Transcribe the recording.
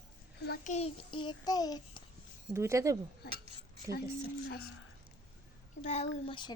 আমাকে এটা। দুইটা দেবো? ঠিক আছে। এবার ওই মশলা।